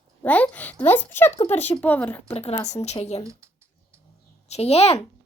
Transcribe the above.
Давай спочатку перший поверх прикрасим, Чаєн. Чаєн!